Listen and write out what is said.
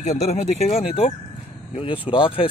के अंदर हमें दिखेगा, नहीं तो जो ये सुराख है।